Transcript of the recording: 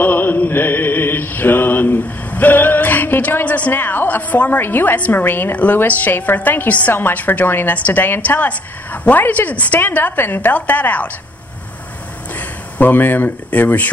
Nation. He joins us now, a former U.S. Marine, Louis Schaefer. Thank you so much for joining us today. And tell us, why did you stand up and belt that out? Well, ma'am, it was